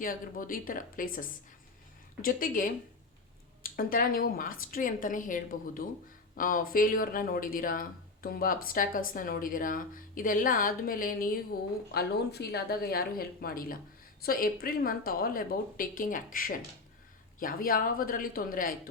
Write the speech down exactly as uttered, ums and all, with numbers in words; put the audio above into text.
ಆಗಿರ್ಬೋದು, ಈ ಥರ ಪ್ಲೇಸಸ್. ಜೊತೆಗೆ ಒಂಥರ ನೀವು ಮಾಸ್ಟ್ರಿ ಅಂತಲೇ ಹೇಳಬಹುದು. ಫೇಲ್ಯೂರ್ನ ನೋಡಿದ್ದೀರಾ, ತುಂಬ ಅಬ್ಸ್ಟ್ಯಾಕಲ್ಸ್ನ ನೋಡಿದ್ದೀರಾ. ಇದೆಲ್ಲ ಆದಮೇಲೆ ನೀವು ಅಲೋನ್ ಫೀಲ್ ಆದಾಗ ಯಾರೂ ಹೆಲ್ಪ್ ಮಾಡಿಲ್ಲ. So April month all about taking action. ಯಾವ್ಯಾವುದ್ರಲ್ಲಿ ತೊಂದರೆ ಆಯಿತು.